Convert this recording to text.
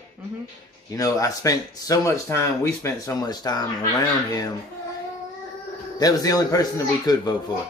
Mm-hmm. You know, I spent so much time, we spent so much time around him. That was the only person that we could vote for.